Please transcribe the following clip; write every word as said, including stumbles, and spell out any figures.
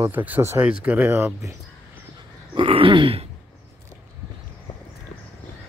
बहुत एक्सरसाइज करें आप भी।